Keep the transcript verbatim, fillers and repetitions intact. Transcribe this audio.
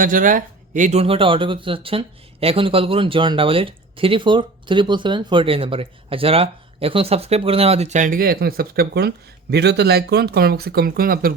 যারা এই ড্রোন ক্যামেরাটা অর্ডার করতে চাচ্ছেন, এখনই কল করুন zero double eight three four three four seven four eight নাম্বারে। আর যারা এখন সাবস্ক্রাইব করে নেওয়া আমাদের চ্যানেলটিকে, এখনই সাবস্ক্রাইব করুন, ভিডিওতে লাইক করুন, কমেন্ট বক্সে কমেন্ট করুন আপনার।